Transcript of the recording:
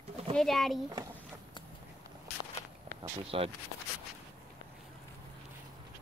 Okay, Daddy. Out this side.